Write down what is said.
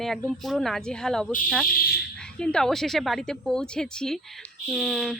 একদম পুরো নাজেহাল অবস্থা, কিন্তু অবশেষে বাড়িতে পৌঁছেছি।